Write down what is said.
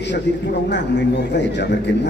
Addirittura un anno in Norvegia perché